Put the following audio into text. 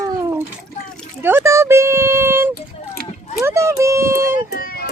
Go, Tobin! Go, Tobin!